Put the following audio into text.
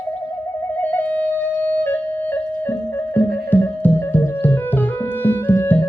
(no speech)